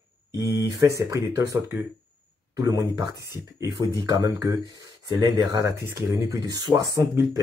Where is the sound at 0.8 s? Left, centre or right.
Centre.